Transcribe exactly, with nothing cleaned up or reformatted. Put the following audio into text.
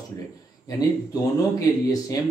यानी दोनों के लिए सेम।